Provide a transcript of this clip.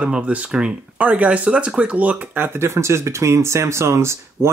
Of the screen. Alright guys, so that's a quick look at the differences between Samsung's